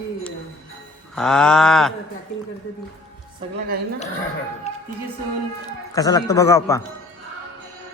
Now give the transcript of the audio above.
हा. पॅकिंग करते ती. सगळं काही ना. तिची सून. कसा लागतो बघा बाप्पा.